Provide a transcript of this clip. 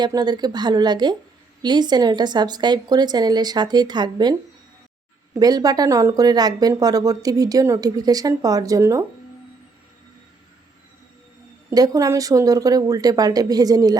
আপনাদেরকে ভালো লাগে প্লিজ চ্যানেলটা সাবস্ক্রাইব করে চ্যানেলের সাথেই থাকবেন। Bell button on করে রাখবেন পরবর্তী ভিডিও নোটিফিকেশান পাওয়ার জন্য। দেখুন, আমি সুন্দর করে উল্টে পাল্টে ভেজে নিলাম।